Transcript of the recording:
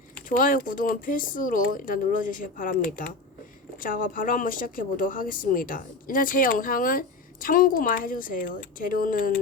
좋아요, 구독은 필수로 일단 눌러주시기 바랍니다. 자, 바로 한번 시작해 보도록 하겠습니다. 일단 제 영상은 참고만 해주세요. 재료는.